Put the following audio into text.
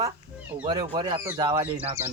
ઉભા રે, ઉભા રે, આ તો જવા દે ના.